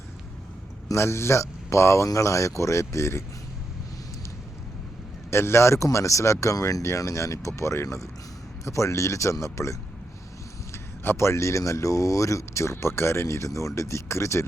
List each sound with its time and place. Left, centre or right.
0.9 s speech: left
5.3 s speech: left
10.7 s a man's voice: left